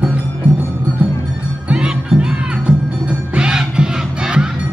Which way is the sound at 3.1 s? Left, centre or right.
Centre.